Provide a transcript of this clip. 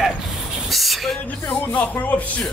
Да я не бегу нахуй вообще.